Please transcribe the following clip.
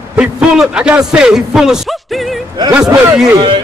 He full of, I gotta say it, he full of shit. That's what he is.